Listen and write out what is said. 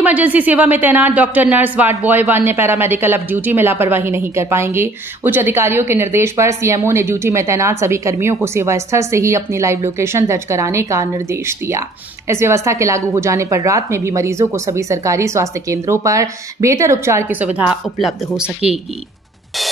Emergency सेवा में तैनात doctor, nurse, ward boy व अन्य पैरामेडिकल अब ड्यूटी में लापरवाही नहीं कर पाएंगे। उच्च अधिकारियों के निर्देश पर सीएमओ ने ड्यूटी में तैनात सभी कर्मियों को सेवा स्थल से ही अपनी लाइव लोकेशन दर्ज कराने का निर्देश दिया। इस व्यवस्था के लागू हो जाने पर रात में भी मरीजों को सभी सरकारी स्वास्थ्य केंद्रों पर बेहतर उपचार की सुविधा उपलब्ध हो सकेगी।